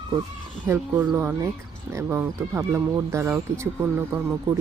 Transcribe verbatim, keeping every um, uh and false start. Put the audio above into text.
Help করলো অনেক, এবং তো ভাবলাম ওর দ্বারাও কিছু পুণ্যকর্ম করি।